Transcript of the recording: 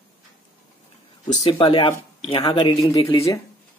उससे पहले आप यहाँ का रीडिंग देख लीजिए।